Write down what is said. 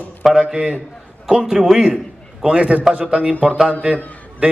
Para que contribuir con este espacio tan importante.